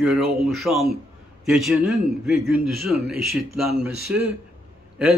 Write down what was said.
Göre oluşan gecenin ve gündüzün eşitlenmesi.